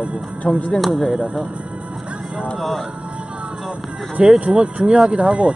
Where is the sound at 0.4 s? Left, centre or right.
Left.